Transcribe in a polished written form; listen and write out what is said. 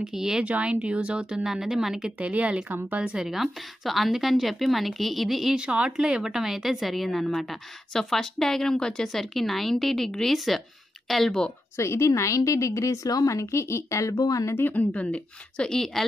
ఏ joint use అవుతుంది అన్నది మనకి తెలియాలి కంపల్సరిగా. సో అందుకని చెప్పి మనకి ఇది ఈ షార్ట్లో ఇవ్వటం అయితే జరిగిందనమాట. సో ఫస్ట్ డయాగ్రామ్కి వచ్చేసరికి 90 degrees elbow. So ఇది 90 డిగ్రీస్లో మనకి ఈ ఎల్బో అన్నది ఉంటుంది. సో ఈ